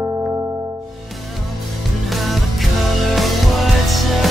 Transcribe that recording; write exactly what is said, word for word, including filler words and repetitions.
And how the color.